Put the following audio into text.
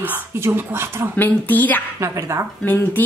Y yo un 4. Mentira. No es verdad. Mentira.